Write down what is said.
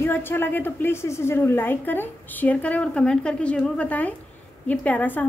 Video अच्छा लगे तो प्लीज़ इसे ज़रूर लाइक करें, शेयर करें और कमेंट करके ज़रूर बताएं। ये प्यारा सा।